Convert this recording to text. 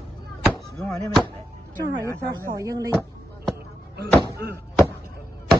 正好一块好硬嘞。